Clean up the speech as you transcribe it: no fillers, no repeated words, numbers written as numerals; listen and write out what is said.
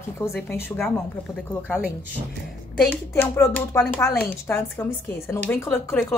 Aqui que eu usei pra enxugar a mão, pra poder colocar a lente. Tem que ter um produto pra limpar a lente, tá? Antes que eu me esqueça. Não vem